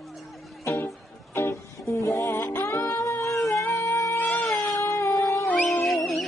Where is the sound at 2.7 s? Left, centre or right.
Left.